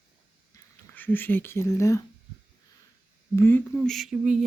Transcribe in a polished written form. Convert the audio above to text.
Şu şekilde. Büyükmüş gibi.